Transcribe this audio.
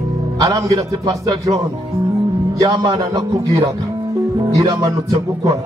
Arambwira ati: "Pastor John, ya Mana nakubwiraga iramanutse gukora."